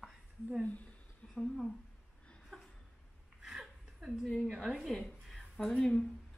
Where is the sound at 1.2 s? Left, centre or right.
Centre.